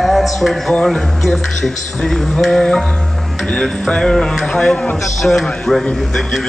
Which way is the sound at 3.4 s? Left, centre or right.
Left.